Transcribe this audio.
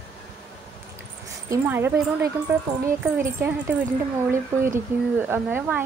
ഈ മഴ പെയ്തുകൊണ്ടിരിക്കുമ്പോൾ തുണിയൊക്കെ വിരിക്കാനായിട്ട് വീടിന്റെ മുകളിൽ പോയി ഇരിക്കുന്നത്. അന്നേരം.